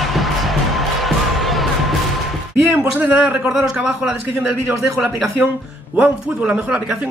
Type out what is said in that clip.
Bien, pues antes de nada recordaros que abajo en la descripción del vídeo os dejo la aplicación OneFootball, la mejor aplicación.